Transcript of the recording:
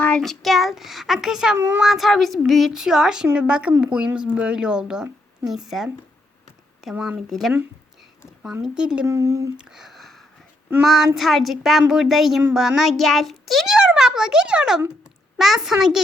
Gel. Arkadaşlar bu mantar bizi büyütüyor. Şimdi bakın boyumuz böyle oldu. Neyse. Devam edelim. Devam edelim. Mantarcık ben buradayım, bana gel. Geliyorum abla, geliyorum. Ben sana